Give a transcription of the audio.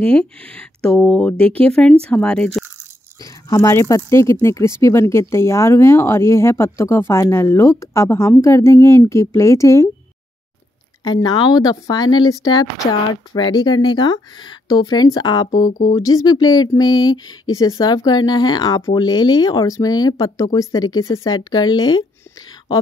तो देखिए फ्रेंड्स, हमारे पत्ते कितने क्रिस्पी बनके तैयार हुए हैं और ये है पत्तों का फाइनल लुक। अब हम कर देंगे इनकी plating. And now the final step chaat ready करने का। तो फ्रेंड्स, आपको जिस भी प्लेट में इसे सर्व करना है आप वो ले लें और उसमें पत्तों को इस तरीके से सेट कर लें। और